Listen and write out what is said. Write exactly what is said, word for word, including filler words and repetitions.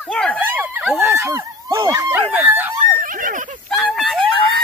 Where? Oh, that's her. Oh, wait a minute.